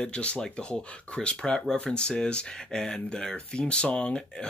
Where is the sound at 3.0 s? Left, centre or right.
Left.